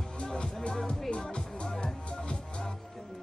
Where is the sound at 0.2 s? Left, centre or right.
Left.